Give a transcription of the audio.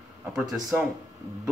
A proteção